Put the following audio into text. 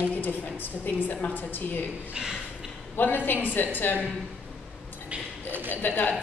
Make a difference for things that matter to you. One of the things that